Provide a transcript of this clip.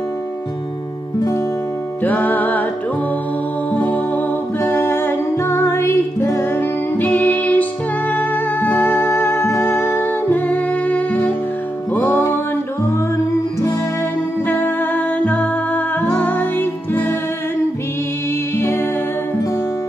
Dort oben leuchten die Sterne und unten da leuchten wir.